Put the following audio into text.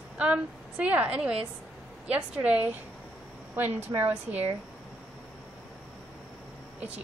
So yeah, anyways, yesterday when Tamerah was here, itchy